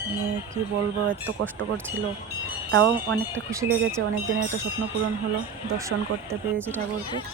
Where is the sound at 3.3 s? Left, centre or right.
Centre.